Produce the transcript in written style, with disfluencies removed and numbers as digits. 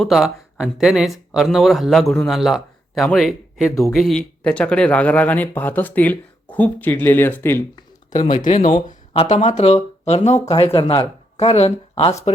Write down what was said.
होता आणि त्यानेच अर्णववर हल्ला घडून आणला. त्यामुळे हे दोघेही त्याच्याकडे रागारागाने पाहत असतील, खूप चिडलेले असतील. तर मैत्रिणींनो, आता मात्र अर्णव काय करणार? कारण आजपर्यंत.